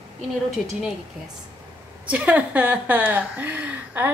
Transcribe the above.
Ini niru Dedine iki, guys.